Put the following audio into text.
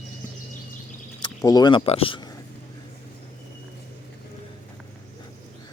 Половина перша.